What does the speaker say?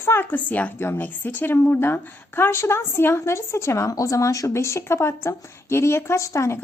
Farklı siyah gömlek seçerim buradan. Karşıdan siyahları seçemem. O zaman şu 5'i kapattım. Geriye kaç tane